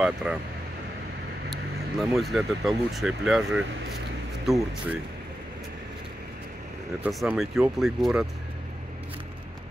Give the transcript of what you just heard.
Патра. На мой взгляд, это лучшие пляжи в Турции. Это самый теплый город.